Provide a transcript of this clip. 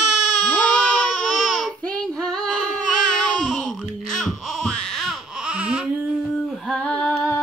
Everything I need, you are.